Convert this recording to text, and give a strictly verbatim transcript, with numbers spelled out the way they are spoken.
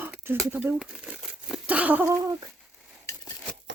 Czyżby to był? Tak!